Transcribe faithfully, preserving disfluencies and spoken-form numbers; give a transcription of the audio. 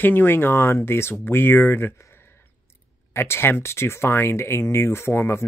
Continuing on this weird attempt to find a new form of